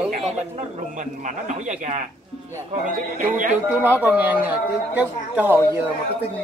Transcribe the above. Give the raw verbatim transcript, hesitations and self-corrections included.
Cảm giác nó rùng mình mà nó nổi da gà. Con không biết cái cảm giác. Chú chú chú nói con nghe nha, cái cái cái hồi giờ mà cái tin.